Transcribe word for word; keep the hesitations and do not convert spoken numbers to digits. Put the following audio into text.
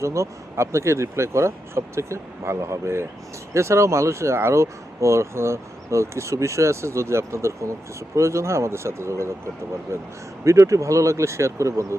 জন্য আপনাকে রিপ্লাই করা সবথেকে ভালো হবে। এছাড়াও মালয়েশিয়া আরও কিছু বিষয় আছে, যদি আপনাদের কোনো কিছু প্রয়োজন হয় আমাদের সাথে যোগাযোগ করতে পারবেন। ভিডিওটি ভালো লাগলে শেয়ার করে বন্ধু।